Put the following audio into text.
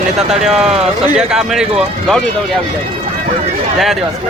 નેતા તળિયો સભ્ય કામ મેળી ગયો, દોડી દોડી આવી જાય. જય આદિવાસી.